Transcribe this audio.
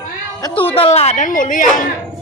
แล้วตูตลาดนั้นหมดหรือยัง